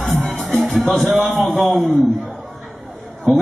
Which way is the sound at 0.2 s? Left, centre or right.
Centre.